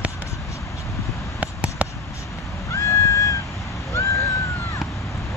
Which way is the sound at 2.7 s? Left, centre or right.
Left.